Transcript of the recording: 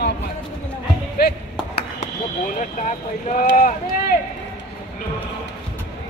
Bonus टाक पहिलं.